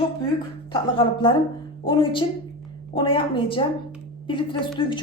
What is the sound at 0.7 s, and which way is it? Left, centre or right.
A woman's voice, centre.